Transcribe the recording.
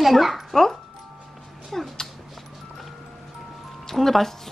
어? 근데 맛있어.